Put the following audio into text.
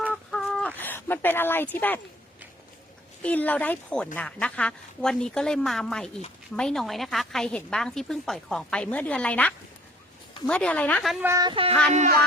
ค่ะ มันเป็นอะไรที่แบบ กินเราได้ผลน่ะนะคะ วันนี้ก็เลยมาใหม่อีกไม่น้อยนะคะ ใครเห็นบ้างที่เพิ่งปล่อยของไปเมื่อเดือนอะไรนะ เมื่อเดือนอะไรนะ ธันวาค่ะ ธันวา